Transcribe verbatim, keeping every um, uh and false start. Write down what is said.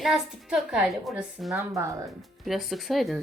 Lastik tokayla burasından bağladım. Biraz sıksaydınız.